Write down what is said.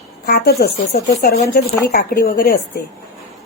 खातच असतो. सतत सर्वांच्याच घरी काकडी वगैरे असते.